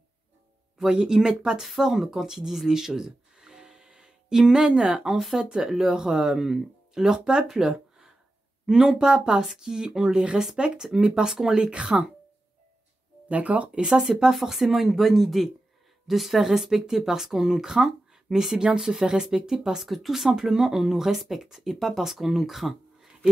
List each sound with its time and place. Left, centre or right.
0.9 s speech: centre
8.9 s speech: centre
13.3 s speech: right
13.7 s speech: right
14.3 s speech: centre
19.9 s speech: centre